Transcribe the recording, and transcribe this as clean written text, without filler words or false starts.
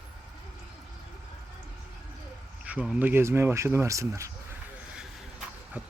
Şu anda gezmeye başladı Mersinler. Hatta